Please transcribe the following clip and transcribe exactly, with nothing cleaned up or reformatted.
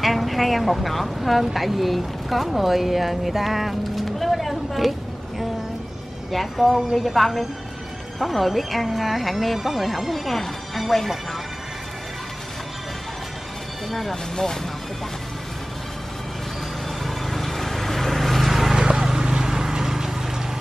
Ăn hay ăn bột ngọt hơn, tại vì có người người ta biết. Dạ cô ghi cho con đi. Có người biết ăn hạt nêm, có người không có biết ăn, ăn quen bột ngọt, cho nên là mình mua bột ngọt cho chắc.